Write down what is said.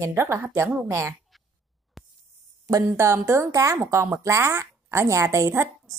Nhìn rất là hấp dẫn luôn nè. Bình tôm tướng cá, một con mực lá, ở nhà tùy thích.